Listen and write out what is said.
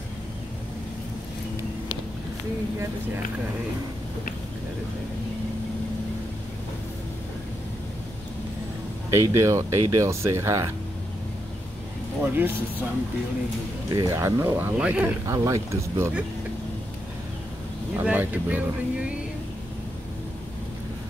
See, you got his hair cut, eh? Cut his hair. Adele said hi. Boy, this is some building here. Yeah, I know. I like it. I like this building. You I like the building. You in?